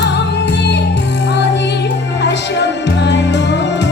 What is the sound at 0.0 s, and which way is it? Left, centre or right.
Music, left.